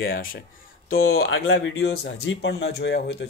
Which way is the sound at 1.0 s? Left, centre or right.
Left.